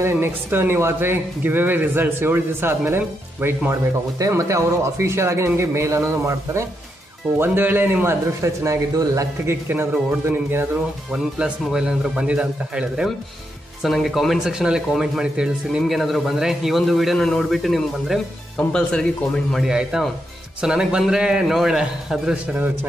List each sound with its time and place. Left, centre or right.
0.1 s speech: right
4.4 s a man's voice: right
7.3 s speech: right
8.4 s speech: right
9.5 s speech: right
11.1 s speech: centre
13.8 s speech: centre
15.8 s a man's voice: centre
18.7 s speech: centre
19.7 s speech: centre